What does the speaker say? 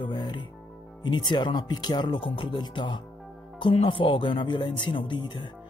Doveri. Iniziarono a picchiarlo con crudeltà, con una foga e una violenza inaudite.